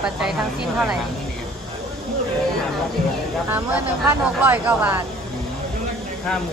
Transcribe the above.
ปัจจัยทั้งสิ้นเท่าไหร่ 51,609 บาท